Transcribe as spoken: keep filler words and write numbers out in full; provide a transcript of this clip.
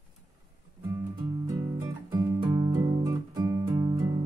(no speech)